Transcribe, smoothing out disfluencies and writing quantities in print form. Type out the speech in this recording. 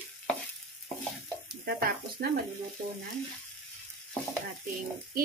Tatapos na, maluluto na ating.